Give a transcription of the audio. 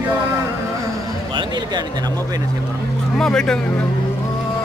குழந்தைகளுக்கு இந்த நம்ம போய் என்ன செய்ய போகிறோம்? சும்மா போயிட்டு.